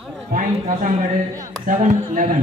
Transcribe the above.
Point Kasangadu 7-11.